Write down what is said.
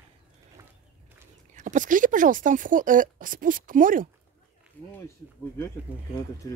А подскажите, пожалуйста, там вход, спуск к морю? Ну, если вы идете, то километров через.